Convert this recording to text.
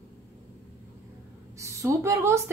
Super gostei.